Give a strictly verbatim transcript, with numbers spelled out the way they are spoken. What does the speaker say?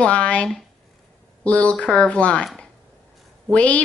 Line, little curved line. Wavy.